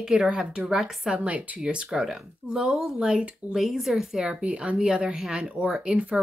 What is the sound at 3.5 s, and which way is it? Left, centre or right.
Speech, centre.